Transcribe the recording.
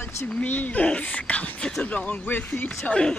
What you mean? Get along with each other.